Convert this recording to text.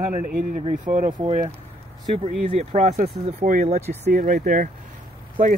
180-degree photo for you. Super easy. It processes it for you, lets you see it right there. So like I